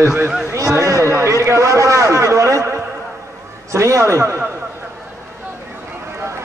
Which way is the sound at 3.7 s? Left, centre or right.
Right.